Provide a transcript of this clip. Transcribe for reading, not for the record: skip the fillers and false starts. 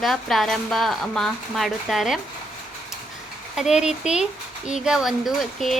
ಪ್ರಾರಂಭ ಮಾಡುತ್ತಾರೆ. ಅದೇ ರೀತಿ ಈಗ ಒಂದು ಕೆ.